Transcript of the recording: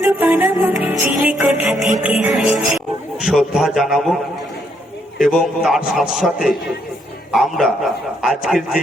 পানামুখ চিলে কোঠা থেকে হাসছে। শ্রদ্ধা জানাবো এবং তার সাথে সাথে আমরা আজকের যে